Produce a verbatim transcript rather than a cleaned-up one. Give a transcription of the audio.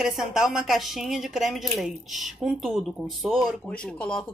Acrescentar uma caixinha de creme de leite, com tudo, com soro, com tudo. Coloco.